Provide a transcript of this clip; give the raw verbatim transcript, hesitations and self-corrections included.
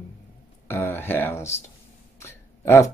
are housed. After.